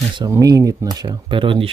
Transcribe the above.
So, mainit na siya. Pero hindi.